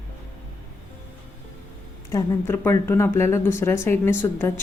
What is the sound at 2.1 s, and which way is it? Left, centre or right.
Speech, centre.